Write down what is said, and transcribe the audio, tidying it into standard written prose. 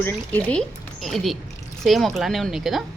చూడండి, ఇది సేమ్ ఒకలానే ఉన్నాయి కదా.